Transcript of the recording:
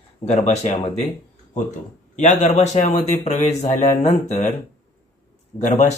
गर्भाशयामध्ये होतो. या गर्भाशयामध्ये प्रवेश झाल्यानंतर.